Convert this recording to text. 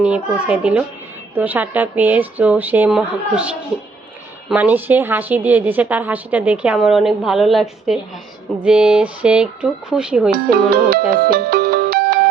নিয়ে পৌঁছায় দিল। তো শার্টটা পেয়ে তো সে মহা খুশি, মানে সে হাসি দিয়ে দিয়েছে। তার হাসিটা দেখে আমার অনেক ভালো লাগছে যে সে একটু খুশি হয়েছে মনে হইতাছে।